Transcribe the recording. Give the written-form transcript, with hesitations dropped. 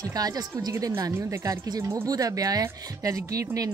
ठीक ऐ, अज्ज अस पुज्जी गेदे नानी हुंदे घर, की जे मोबू दा ब्याह् ऐ ते अज्ज गीत ने।